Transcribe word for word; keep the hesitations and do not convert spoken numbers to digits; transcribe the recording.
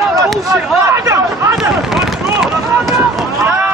Bullshit! Adam! Adam!